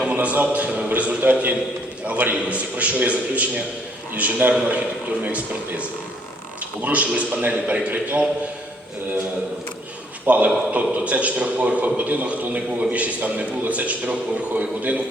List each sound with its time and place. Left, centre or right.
0.0 s a man's voice: right
10.2 s a man's voice: right